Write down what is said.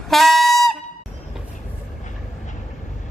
(no speech)